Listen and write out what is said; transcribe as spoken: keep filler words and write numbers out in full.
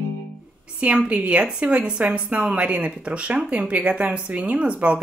Всем привет! Сегодня с вами снова Марина Петрушенко, и мы приготовим свинину с болгарским.